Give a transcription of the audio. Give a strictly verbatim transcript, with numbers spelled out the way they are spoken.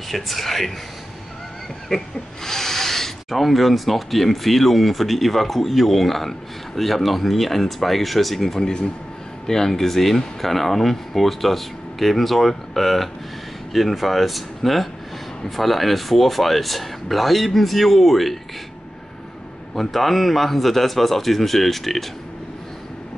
Ich jetzt rein. Schauen wir uns noch die Empfehlungen für die Evakuierung an. Also ich habe noch nie einen zweigeschossigen von diesen Dingern gesehen. Keine Ahnung, wo es das geben soll. Äh, jedenfalls, ne? Im Falle eines Vorfalls, bleiben Sie ruhig. Und dann machen Sie das, was auf diesem Schild steht.